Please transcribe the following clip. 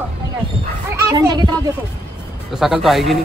झंडे की तरफ देखो। तो शकल तो आएगी नहीं।